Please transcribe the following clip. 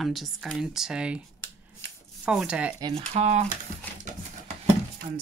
I'm just going to fold it in half and